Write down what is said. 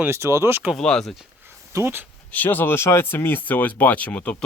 Повністю ладошка влазить. Тут ще залишається місце, ось бачимо. Тобто